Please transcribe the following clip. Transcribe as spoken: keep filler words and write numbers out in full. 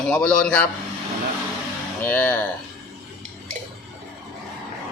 หัวบอลลนครับ เนี่ย